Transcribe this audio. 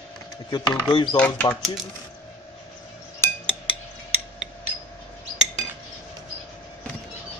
Aqui eu tenho dois ovos batidos.